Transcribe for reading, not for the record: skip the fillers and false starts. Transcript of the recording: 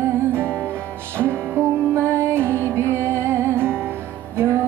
时空没变。有。